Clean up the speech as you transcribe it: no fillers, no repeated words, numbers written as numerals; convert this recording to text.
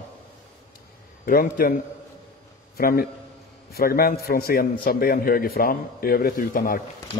Röntgen fragment från sesamben höger fram, övrigt utan.